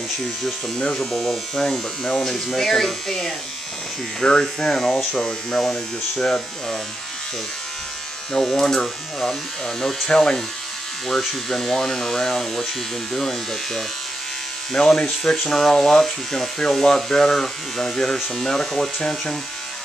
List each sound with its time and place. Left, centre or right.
0.9 s speech: centre
8.3 s speech: centre